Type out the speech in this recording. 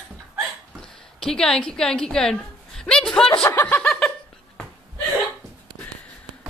Keep going, keep going, keep going. Minge punch!